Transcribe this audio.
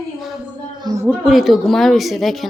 হুড়পুরি তো ঘুমায় রয়েছে দেখেন।